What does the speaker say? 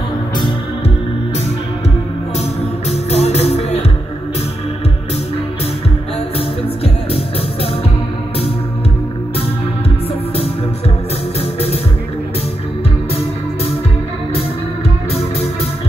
For you feel as if it's getting closer, so fucking closer to me.